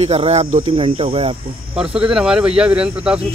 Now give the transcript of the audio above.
कर रहे हैं आप, 2-3 घंटे हो गए आपको। परसों के दिन हमारे भैया वीरेंद्र प्रताप सिंह।